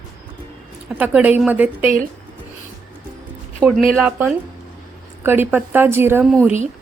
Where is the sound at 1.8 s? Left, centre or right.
Right.